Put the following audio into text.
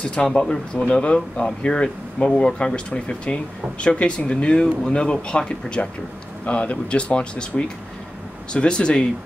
This is Tom Butler with Lenovo. I'm here at Mobile World Congress 2015, showcasing the new Lenovo PocketProjector that we've just launched this week. So this is a